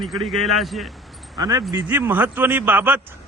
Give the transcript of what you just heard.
નીકળી ગયેલા છે. અને બીજી મહત્વની બાબત.